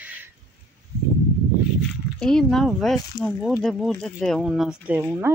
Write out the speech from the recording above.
І на весну буде, де у нас, де у нас.